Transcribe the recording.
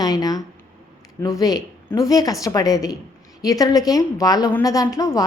నాయనా, నువ్వే కష్టపడేది. ఇతరులకేం వాళ్ళ ఉన్న దాంట్లో.